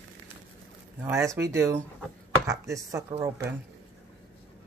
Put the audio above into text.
Now, as we do, pop this sucker open.